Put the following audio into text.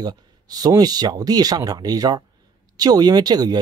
怂恿小弟上场这一招，就因为这个原。